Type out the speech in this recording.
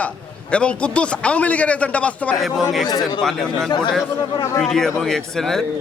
এবং কুদ্দুস আওয়ামী লীগের এজেন্ডা বাস্তবায়ন এবং এক্সেন পানি উন্নয়ন বোর্ডের পিডি এবং এক্সেনের।